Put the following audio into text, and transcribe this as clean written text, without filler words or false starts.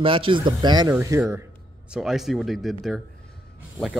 Matches the banner here. So I see what they did there. Like an